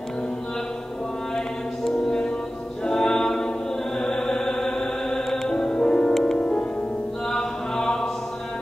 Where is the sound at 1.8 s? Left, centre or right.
Centre.